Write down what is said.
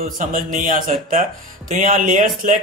समझ नहीं आ सकता। तो यहाँ लेयर सेलेक्ट।